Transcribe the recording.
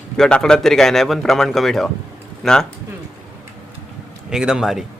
किंवा टाकलात तरी काय नाही, पण प्रमाण कमी ठेवा ना. एकदम भारी.